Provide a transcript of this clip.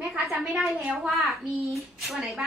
ม่ค้าจำไม่ได้แล้วว่ามีตัวไหนบ้าง